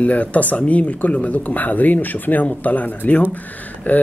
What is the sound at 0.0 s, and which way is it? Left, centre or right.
Speech, left.